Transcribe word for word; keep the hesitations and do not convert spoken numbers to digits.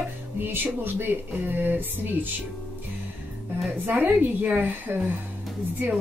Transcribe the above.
Мне еще нужны э, свечи. Э, заранее я э, сделала.